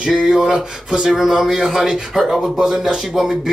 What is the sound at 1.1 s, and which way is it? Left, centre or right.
Speech, centre.